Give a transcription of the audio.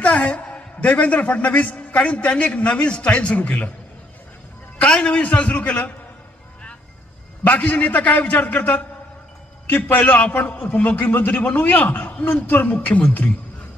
आहे देवेंद्र फडणवीस, कारण त्यांनी एक नवीन स्टाईल सुरू केलं. काय नवीन स्टाईल सुरू केलं? बाकीचे नेता काय विचार करतात की पहिलं आपण उपमुख्यमंत्री बनवूया, नंतर मुख्यमंत्री.